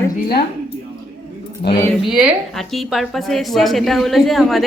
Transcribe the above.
দিলাম মেয়ের বিয়ে। আর কি পারপাসে এসছে সেটা হলো যে আমাদের।